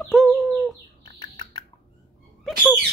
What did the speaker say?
Peekaboo.